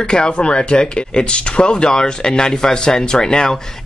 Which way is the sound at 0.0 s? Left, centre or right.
Left.